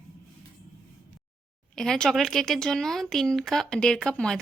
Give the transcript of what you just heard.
এখানে চকলেট কেকের জন্য 3 কাপ 1.5 কাপ ময়দা।